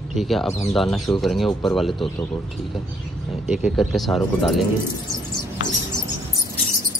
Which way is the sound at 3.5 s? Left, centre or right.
Centre.